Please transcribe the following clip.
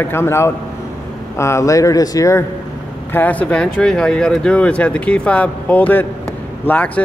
Coming out later this year. Passive entry, all you got to do is have the key fob, hold it, locks it.